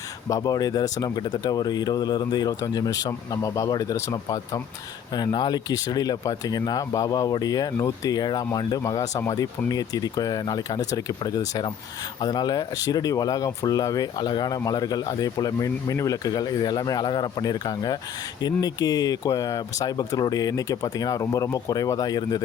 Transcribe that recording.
பாபாவுடைய தரிசனம் கிட்டத்தட்ட ஒரு 20லேருந்து 25 நிமிஷம் நம்ம பாபாவுடைய தரிசனம் பார்த்தோம். நாளைக்கு ஷிரடியில் பார்த்தீங்கன்னா பாபாவுடைய 107ஆம் ஆண்டு மகாசமாதி புண்ணிய தீதி நாளைக்கு அனுசரிக்கப்படுகிறது சேரம். அதனால் ஷிரடி வளாகம் ஃபுல்லாகவே அழகான மலர்கள், அதே போல் மின் விளக்குகள் இது எல்லாமே அலங்காரம் பண்ணியிருக்காங்க. இன்றைக்கி சாய் பக்தர்களுடைய எண்ணிக்கை பார்த்திங்கன்னா ரொம்ப ரொம்ப குறைவாக தான் இருந்தது.